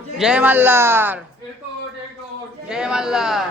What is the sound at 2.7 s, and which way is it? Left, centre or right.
Speech, centre.